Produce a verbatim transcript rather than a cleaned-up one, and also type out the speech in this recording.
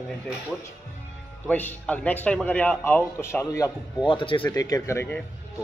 Coach. तो भाई next time अगर यहाँ आओ तो शालू जी आपको बहुत अच्छे से टेक केयर करेंगे। तो।